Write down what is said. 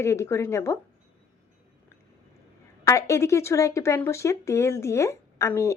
Ready করে নেব। আর এদিকে চুলায় একটি প্যান বসিয়ে তেল দিয়ে আমি